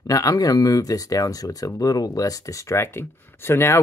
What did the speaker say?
Now I'm going to move this down so it's a little less distracting. So now